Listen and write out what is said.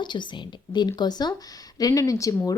చూసేయండి. దీనికోసం 2 నుంచి 3